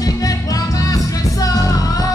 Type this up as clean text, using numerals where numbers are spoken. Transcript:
Get moi marche.